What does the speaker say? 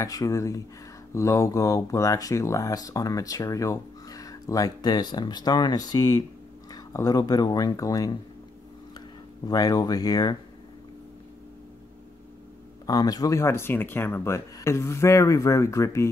Actually logo will actually last on a material like this. And I'm starting to see a little bit of wrinkling right over here. It's really hard to see in the camera, but it's very, very grippy.